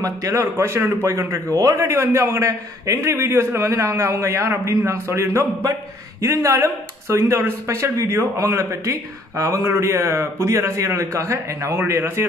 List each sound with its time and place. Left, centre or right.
0.0 s a man's voice: right